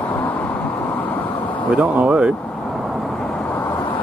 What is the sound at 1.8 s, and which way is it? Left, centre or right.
Speech, right.